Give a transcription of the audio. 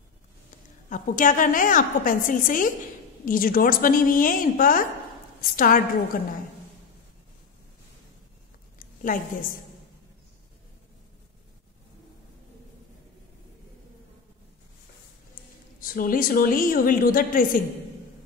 आपको क्या करना है, आपको पेंसिल से ये जो डॉट्स बनी हुई हैं इन पर स्टार ड्रॉ करना है, like this. Slowly slowly you will do the tracing.